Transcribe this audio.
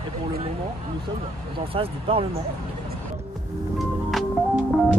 Et pour le moment, nous sommes en face du Parlement.